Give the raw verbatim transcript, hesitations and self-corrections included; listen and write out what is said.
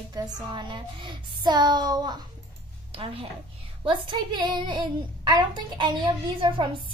This one. So, okay, let's type it in, and I don't think any of these are from